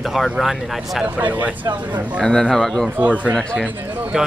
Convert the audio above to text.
The hard run, and I just had to put it away. And then how about going forward for the next game? Going